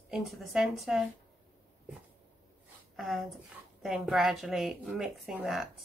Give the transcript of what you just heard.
Into the centre, and then gradually mixing that.